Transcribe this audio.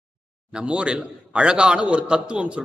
நம்மூரில் அழகான ஒரு தத்துவம்.